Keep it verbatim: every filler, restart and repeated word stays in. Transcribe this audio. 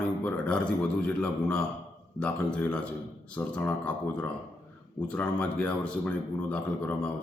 ઉપર અઢારથી વધુ જેટલા ગુના દાખલ થયેલા છે. સરથાણા, કાપોદ્રા, ઉત્તરાયણમાં જ ગયા વર્ષે પણ એક ગુનો દાખલ કરવામાં આવ્યો.